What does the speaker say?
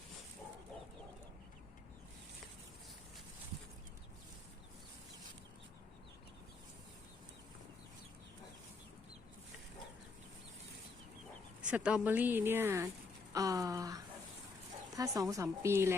สตรอเบอรี่เนี่ย ถ้า2-3 ปีแล้